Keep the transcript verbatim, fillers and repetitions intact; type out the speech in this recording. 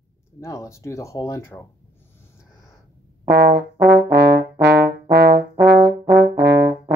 Now let's do the whole intro.